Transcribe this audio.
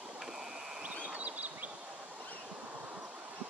(no speech)